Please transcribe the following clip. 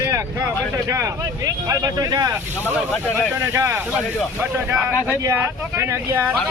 6, 206, 206, 206, 206, 11, 11.